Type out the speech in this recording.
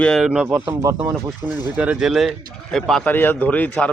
বর্তমানে পুষ্করিণীর ভিতরে জেলে এই পাতারিয়া ধরেই ছাড়।